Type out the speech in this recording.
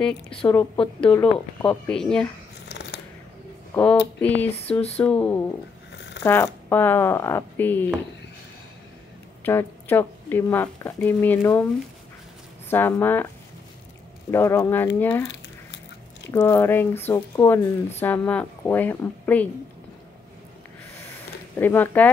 Suruput dulu kopinya. Kopi susu Kapal Api cocok dimakan, diminum sama dorongannya goreng sukun sama kue emplig. Terima kasih.